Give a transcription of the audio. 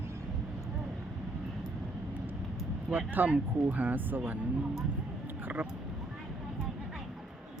วัดถ้ำคูหาสวรรค์ ครับ